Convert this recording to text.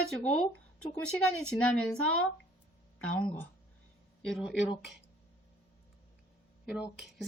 가지고 조금 시간이 지나면서 나온 거. 요렇게. 요렇게. 그래서